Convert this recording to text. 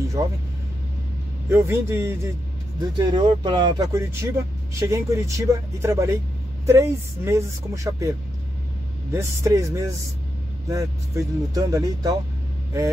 Jovem. Eu vim do interior para Curitiba, cheguei em Curitiba e trabalhei 3 meses como chapeiro. Nesses 3 meses, né, fui lutando ali e tal.